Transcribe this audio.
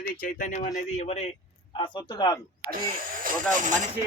చైతన్యం అనేది ఎవరి సొత్తు కాదు. అది ఒక మనిషి.